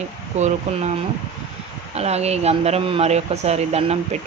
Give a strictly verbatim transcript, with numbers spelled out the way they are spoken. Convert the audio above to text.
కోరుకున్నాము. అలాగే ఇక అందరం మరి ఒక్కసారి దండం పెట్టు.